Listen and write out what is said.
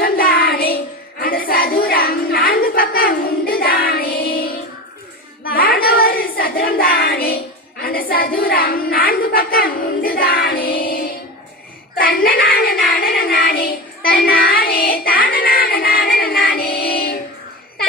தானே, அந்த சதுரம் நான்கு பக்கம் உண்டு தானே. வாழ்க ஒரு சதுரம் தானே, அந்த சதுரம் நான்கு பக்கம் உண்டு தானே. தன்ன நான நான நானே தன்னானே தான நான நான நானே.